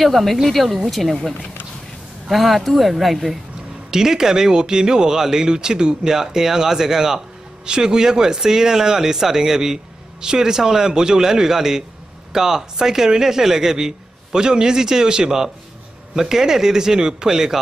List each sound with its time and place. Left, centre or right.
0.0 s speech: centre
2.2 s speech: centre
3.9 s speech: centre